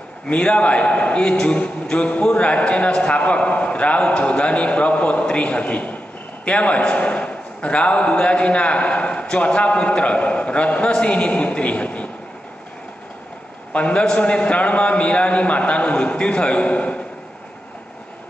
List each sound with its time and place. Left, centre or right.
0.3 s a man's voice: left
13.7 s a man's voice: left